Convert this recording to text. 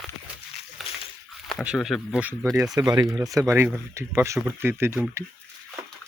আশেপাশে বসত বাড়ি আছে, বাড়িঘর আছে, বাড়িঘরের ঠিক পার্শ্ববর্তীতে জমিটি।